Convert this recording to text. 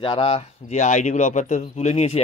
যারা যে আইডিগুলো আপাতত তুলে নিয়েছি।